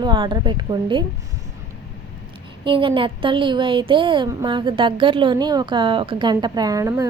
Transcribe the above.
Order పెట్టుకోండి. ఇంకా నెత్తళ్ళు ఇవి అయితే మాకు దగ్గరలోని ఒక గంట ప్రయాణం.